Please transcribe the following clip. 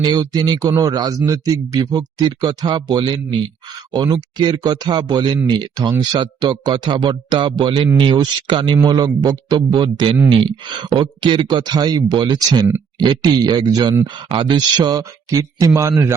তিনি কোনো রাজনৈতিক বিভক্তির কথা বলেননি, অনৈক্যের কথা বলেননি, ধ্বংসাত্মক কথাবার্তা বলেননি, উস্কানিমূলক বক্তব্য দেননি, ঐক্যের কথাই বলেছেন। এটি একজন আদর্শ কীর্তিমান।